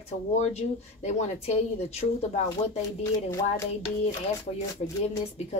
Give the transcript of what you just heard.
Toward you. They want to tell you the truth about what they did and why they did, ask for your forgiveness because